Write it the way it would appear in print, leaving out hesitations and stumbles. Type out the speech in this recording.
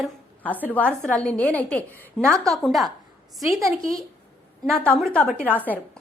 అసలు వారసురాల్ని నేనైతే నాకు కాకుండా శ్రీతనికి నా తమ్ముడు కాబట్టి రాశారు.